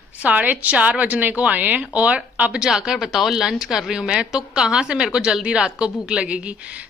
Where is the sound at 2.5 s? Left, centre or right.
Centre.